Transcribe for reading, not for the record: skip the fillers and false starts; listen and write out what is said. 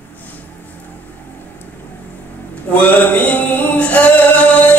ومن